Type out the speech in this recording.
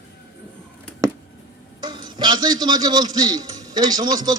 কাজেই তোমাকে বলছি, এই সমস্ত।